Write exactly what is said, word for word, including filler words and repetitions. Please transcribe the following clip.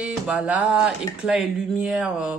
Voilà, éclat et lumière.